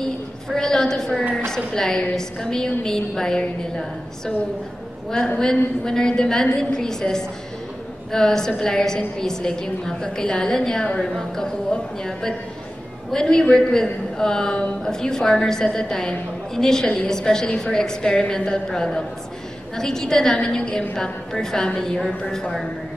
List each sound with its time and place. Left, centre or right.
0.5 s a man's voice: centre
5.4 s a man's voice: centre